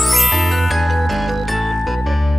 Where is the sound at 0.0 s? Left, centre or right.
Centre.